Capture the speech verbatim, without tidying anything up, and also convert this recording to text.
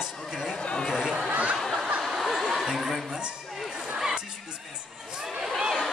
Okay, okay. Thank you very much. Tissue dispenser.